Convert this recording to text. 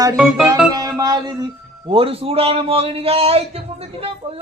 அநியாயமாகுது. ஒரு சூடான மோகினிகா 1300.